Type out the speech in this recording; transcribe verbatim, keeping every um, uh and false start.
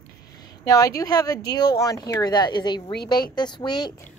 Now I do have a deal on here that is a rebate this week.